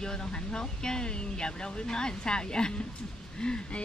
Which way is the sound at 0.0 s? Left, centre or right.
Left.